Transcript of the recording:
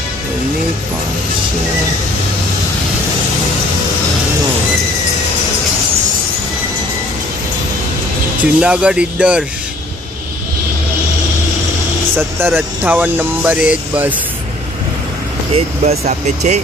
એની પાસે જુનાગઢ ઈડર 1758 નંબર એ જ બસ આપે છે.